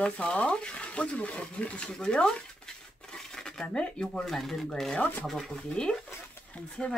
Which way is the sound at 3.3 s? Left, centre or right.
Centre.